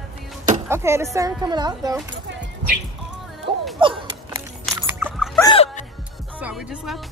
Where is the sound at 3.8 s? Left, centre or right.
Centre.